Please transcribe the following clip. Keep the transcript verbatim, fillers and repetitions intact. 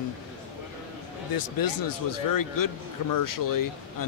This business was very good commercially on.